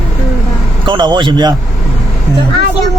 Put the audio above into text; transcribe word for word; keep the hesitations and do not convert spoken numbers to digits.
ကောင်းတာပေါ့ရှင်ဗျာ။ အာ။